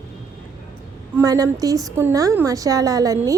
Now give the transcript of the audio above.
మనం తీసుకున్న మసాలాలన్నీ.